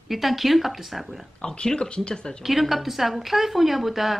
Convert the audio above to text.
일단 기름값도 싸고요. 아, 기름값 진짜 싸죠. 기름값도 싸고 캘리포니아보다.